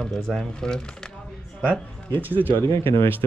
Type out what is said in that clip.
داره زنگ می‌خوره. بعد یه چیز جالبی هم که نوشته.